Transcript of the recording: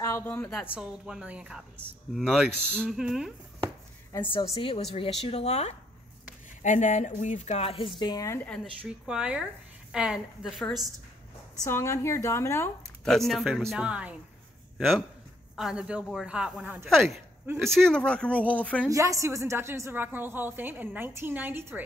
Album that sold 1 million copies. Nice. Mm-hmm. And so, see, it was reissued a lot. And then we've got his band and the Street Choir. And the first song on here, Domino, hit number That's the famous one. 9. Yep. On the Billboard Hot 100. Hey, is he in the Rock and Roll Hall of Fame? Yes, he was inducted into the Rock and Roll Hall of Fame in 1993.